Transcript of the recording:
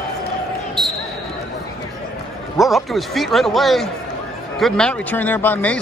Rohrer up to his feet right away. Good mat return there by Mays.